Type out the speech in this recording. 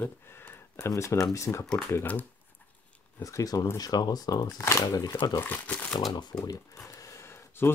Ist mir da ein bisschen kaputt gegangen. Das kriegst du auch noch nicht raus. Oh, das ist ärgerlich. Ah doch, das geht. Da war noch Folie. So.